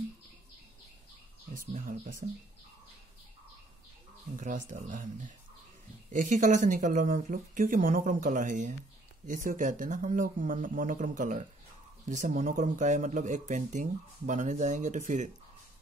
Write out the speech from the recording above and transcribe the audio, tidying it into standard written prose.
इसमें हल्का सा ग्रास डाला है हमने। एक ही कलर से निकल रहा है मतलब, क्योंकि मोनोक्रोम कलर है ये, इसे कहते हैं ना हम लोग मोनोक्रोम कलर। जैसे मोनोक्रोम का है मतलब एक पेंटिंग बनाने जाएंगे तो फिर।